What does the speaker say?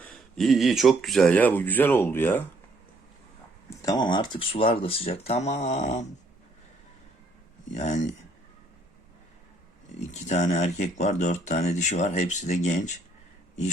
İyi iyi, çok güzel ya, bu güzel oldu ya. Tamam, artık sular da sıcak. Tamam. Yani iki tane erkek var, dört tane dişi var. Hepsi de genç.